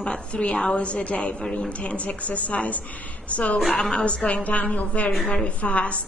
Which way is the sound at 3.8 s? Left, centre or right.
Centre.